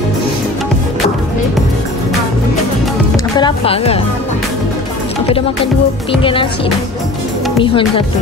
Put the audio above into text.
Apa lapar ke? Apa dah makan dua pinggan nasi dah? Mihun satu.